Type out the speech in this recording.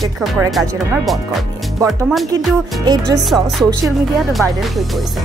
প্ৰত্যক্ষ কৰে কাজিৰঙাৰ বনকৰ্মীয়ে। বৰ্তমান কিন্তু এই দৃশ্য ছ'চিয়েল মিডিয়াত ভাইৰেল হৈ পৰিছে।